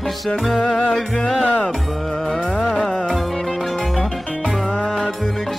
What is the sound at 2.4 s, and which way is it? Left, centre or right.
Music, left.